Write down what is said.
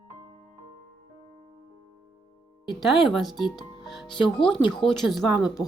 Вітаю вас, діти! Сьогодні хочу з вами